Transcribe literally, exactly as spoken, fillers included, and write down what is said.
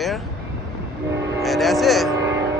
And that's it.